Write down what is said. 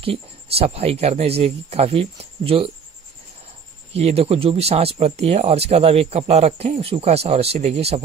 की सफाई कर दें। इसे काफ़ी जो ये देखो जो भी सांस पड़ती है। और इसके बाद आप एक कपड़ा रखें सूखा सा और इससे देखिए सफाई।